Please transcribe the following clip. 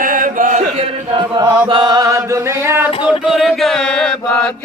باقر دا بابا، دنیا توں ٹر ڳئے باقر